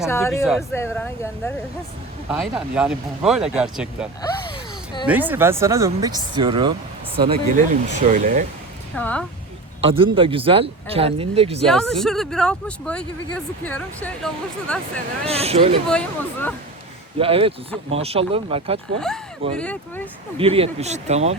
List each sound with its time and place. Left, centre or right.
0.0 s speech: centre
2.3 s speech: centre; by 8.4 s right
9.0 s speech: centre
9.8 s speech: centre
11.6 s speech: centre
15.3 s speech: centre
15.9 s speech: centre
17.2 s speech: centre
18.9 s speech: centre
20.4 s speech: centre